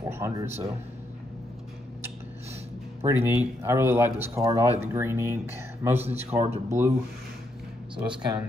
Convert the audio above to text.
400, so pretty neat. I really like this card. I like the green ink. Most of these cards are blue, so it's kind of